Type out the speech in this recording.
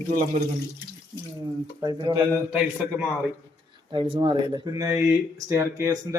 വെള്ളം വരുന്നുണ്ട്. പൈപ്പിൽ ടൈൽസ് ഒക്കെ മാറി. ടൈൽസ് മാറിയല്ലേ? പിന്നെ ഈ സ്റ്റെയർ കേസിന്റെ.